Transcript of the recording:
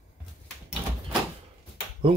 Boom.